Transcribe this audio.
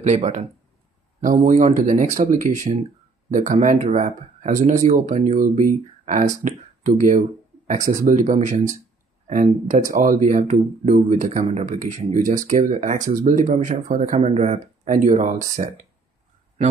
Play button. Now moving on to the next application, the Commandr app. As soon as you open, you will be asked to give accessibility permissions, and that's all we have to do with the Commandr application. You just give the accessibility permission for the Commandr app and you're all set. Now